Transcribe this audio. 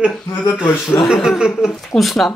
Ну это точно. Вкусно.